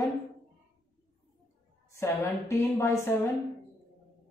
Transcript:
17 by 7.